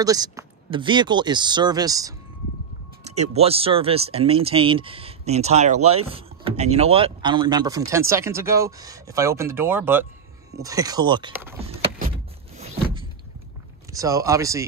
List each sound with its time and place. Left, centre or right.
0.0 s speech: centre
3.2 s speech: centre
12.5 s a sound: centre
13.9 s speech: centre